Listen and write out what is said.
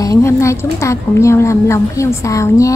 Hôm nay chúng ta cùng nhau làm lòng heo xào nha.